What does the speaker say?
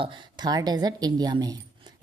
Thar desert India में है।